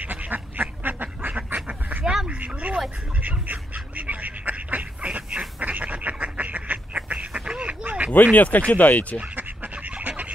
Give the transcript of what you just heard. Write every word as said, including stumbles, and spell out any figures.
Прям в рот. Вы метко кидаете.